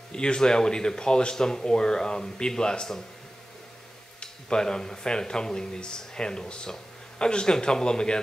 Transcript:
Usually I would either polish them or bead blast them, but I'm a fan of tumbling these handles, so I'm just going to tumble them again.